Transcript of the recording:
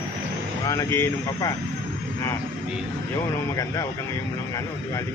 Baka nagiinom ka pa. Ah, Hindi. Yun, oh, maganda. Huwag kang ngayon mo lang ano, di ba?